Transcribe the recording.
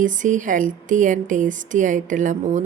Easy, healthy and tasty ആയിട്ടുള്ള 3